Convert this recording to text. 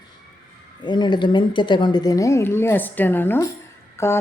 ಏನು ಹೇಳೋದು, ಮೆಂತ್ಯ ತಗೊಂಡಿದ್ದೇನೆ. ಇಲ್ಲಿ ಅಷ್ಟೇ ನಾನು.